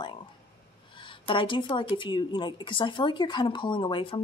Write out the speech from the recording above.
But I do feel like if you, you know, because I feel like you're kind of pulling away from